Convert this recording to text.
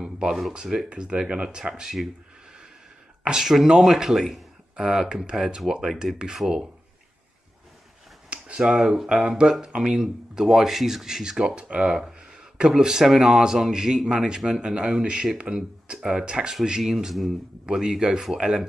By the looks of it, because they're going to tax you astronomically compared to what they did before. So, but I mean, the wife, she's got a couple of seminars on Gîte management and ownership and tax regimes, and whether you go for